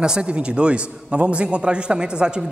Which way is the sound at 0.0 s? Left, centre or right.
Right.